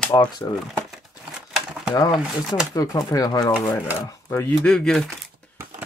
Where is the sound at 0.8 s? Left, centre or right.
Centre.